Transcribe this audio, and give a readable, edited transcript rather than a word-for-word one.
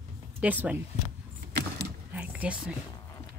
This one. Like this one.